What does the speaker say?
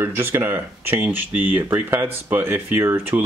We're just gonna change the brake pads, but if you're too